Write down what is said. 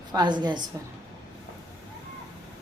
Fast गॅसवर.